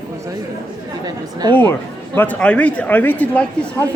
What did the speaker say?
Was over. The event was now. Over. But I waited like this half.